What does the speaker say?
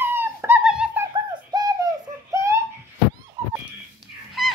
Siempre voy a estar con ustedes, ¿ok?